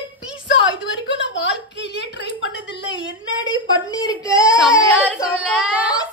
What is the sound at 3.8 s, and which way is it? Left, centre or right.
Speech, centre.